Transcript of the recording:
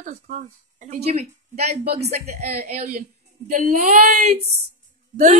Those claws. Hey Jimmy, that bug is like the alien. The lights! The